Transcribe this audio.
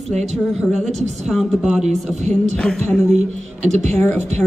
Later, her relatives found the bodies of Hind, her family, and a pair of